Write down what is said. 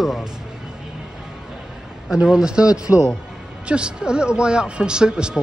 And they're on the third floor, just a little way up from Supersport.